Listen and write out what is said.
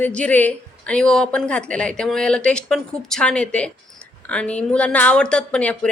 जिरे आणि ओवा पण घातलेला आहे, त्यामुळे याला टेस्ट पण खूप छान येते आणि मुलांना आवडतात पण या पुऱ्या.